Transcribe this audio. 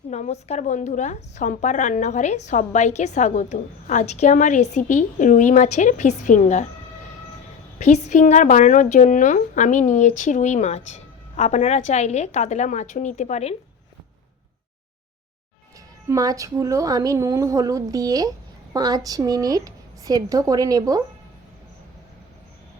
নমস্কার বন্ধুরা, শম্পার রান্নাঘরে সবাইকে স্বাগত। আজকে আমার রেসিপি রুই মাছের fish finger. Fish finger বানানোর জন্য আমি নিয়েছি রুই মাছ। আপনারা চাইলে কাতলা মাছও নিতে পারেন। মাছগুলো আমি নুন হলুদ দিয়ে 5 মিনিট সেদ্ধ করে নেব।